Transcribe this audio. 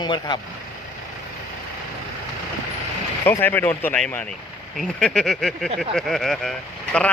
หมดครับ สงสัยไปโดนตัวไหนมานี่